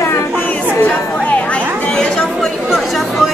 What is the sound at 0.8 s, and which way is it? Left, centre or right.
Speech, left.